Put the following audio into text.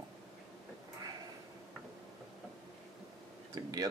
To get